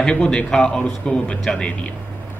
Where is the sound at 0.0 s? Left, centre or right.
Centre.